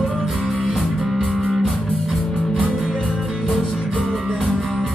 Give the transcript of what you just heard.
無理やり押し込んだ。